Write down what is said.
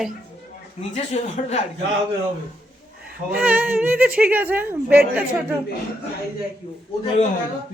নিচে শুয়ে পড়বে আর কি। হবে হবে। হ্যাঁ, এমনিতে ঠিক আছে, বেডটা ছোট। ওদের।